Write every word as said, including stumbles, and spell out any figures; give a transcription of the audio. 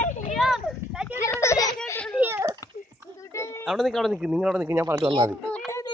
അവിടെ നിൽക്ക്, അവിടെ നിൽക്ക്, നിങ്ങൾ അവിടെ നിൽക്ക്, ഞാൻ പറഞ്ഞിട്ട് വന്നാൽ മതി.